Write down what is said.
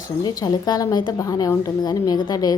చలికాలం అయితే బాగానే ఉంటుంది కానీ మిగతా డేస్.